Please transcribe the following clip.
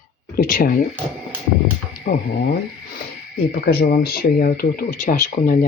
Включаю огонь і покажу вам, що я тут у чашку наляла.